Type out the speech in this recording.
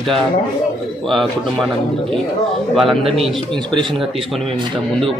మిగతా కుటుంబాన్ని అందరికీ వాళ్ళందరినీ ఇన్స్పిరేషన్గా తీసుకొని మేము ఇంకా ముందుకు.